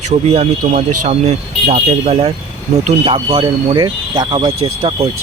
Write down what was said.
ছবি আমি তোমাদের সামনে রাতের বেলার নতুন ডাকঘরের মোড়ে দেখাবার চেষ্টা করছি।